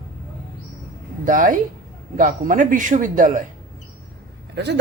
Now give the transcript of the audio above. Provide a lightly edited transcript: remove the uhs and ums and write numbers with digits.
দাই গাকু মানে বিশ্ববিদ্যালয়, এটা হচ্ছে।